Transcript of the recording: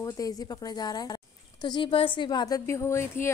वो तेज़ी पकड़े जा रहा है। तो जी बस इबादत भी हो गई थी।